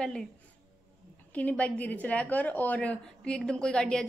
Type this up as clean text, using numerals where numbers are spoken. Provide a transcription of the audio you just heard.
पहले कि नहीं बाइक धीरे चलाया कर, और क्योंकि एकदम कोई गाड़ी आ।